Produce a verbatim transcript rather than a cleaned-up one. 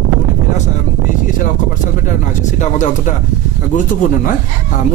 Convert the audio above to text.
Ferrous iron পেয়েছি। এছাড়াও copper sulphate iron আছে, সেটা আমাদের অতটা গুরুত্বপূর্ণ নয়।